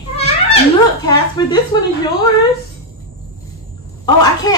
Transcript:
Look, Casper, this one is yours. Oh, I can't.